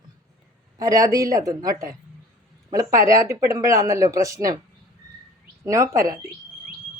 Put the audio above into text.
പരാതിയില്ല, തിന്നോട്ടെ. നമ്മൾ പരാതിപ്പെടുമ്പോഴാണല്ലോ പ്രശ്നം. നോ പരാതി.